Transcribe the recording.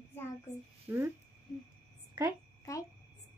जागुल. हं? काय? काय?